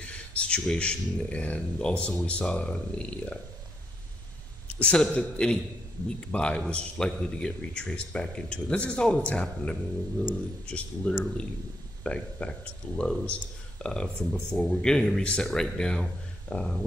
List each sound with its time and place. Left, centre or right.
0.0 s a man's voice: centre
4.6 s a sound: centre
5.1 s a man's voice: centre